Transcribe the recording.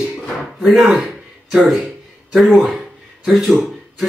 39, 30, 31, 32,